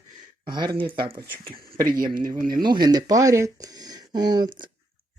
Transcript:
Гарні тапочки. Приємні вони. Ноги не парять. От.